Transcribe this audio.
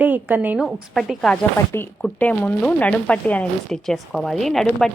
ఇక్కడ నేను ఉక్స్ పట్టి కాజా పట్టి కుట్టే ముందు నడుం పట్టి అనేది స్టిచ్ చేసుకోవాలి. నడుం పట్టి.